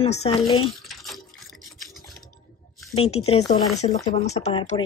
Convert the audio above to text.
Nos sale $23, es lo que vamos a pagar por ella.